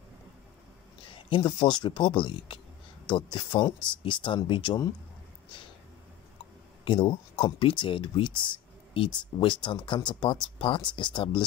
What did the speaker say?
In the First Republic, the defunct Eastern Region, competed with its western counterpart, part established.